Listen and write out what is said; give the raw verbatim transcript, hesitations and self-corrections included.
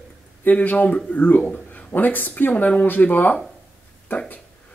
Et les jambes lourdes. On expire, on allonge les bras. Tac.